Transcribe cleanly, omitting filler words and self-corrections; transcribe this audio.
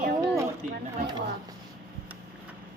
ยวเลยวันหวยออก